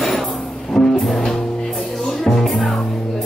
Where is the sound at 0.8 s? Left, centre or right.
Centre.